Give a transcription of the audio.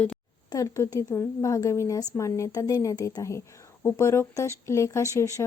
तरतुदीतून भागविण्यास मान्यता देण्यात येत आहे. उपरोक्त लेखाशीर्षक.